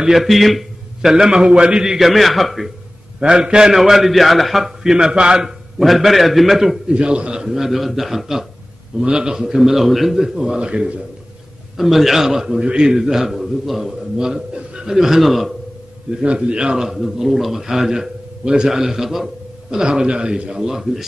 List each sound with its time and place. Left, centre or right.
0.0 s a man's voice: centre
1.1 s a man's voice: centre
2.0 s a man's voice: centre
3.2 s a man's voice: centre
4.9 s a man's voice: centre
5.8 s a man's voice: centre
6.9 s a man's voice: right
9.0 s a man's voice: centre
10.6 s a man's voice: centre
11.7 s a man's voice: centre
14.1 s a man's voice: centre
16.2 s a man's voice: centre
19.7 s a man's voice: centre